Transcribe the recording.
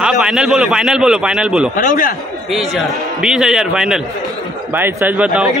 हाँ, फाइनल बोलो, फाइनल बोलो, फाइनल बोलो। 20,000। 20,000 फाइनल। भाई सच बताओ।